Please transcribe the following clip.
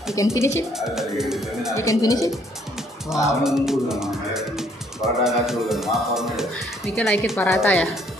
You can finish it? You can finish it? Wow. Mika like it paratha ya?